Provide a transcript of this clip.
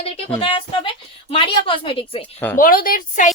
আপনাদেরকে কোথায় আসতে হবে? মারিয়া কসমেটিক্সে। বড়দের সাইজ।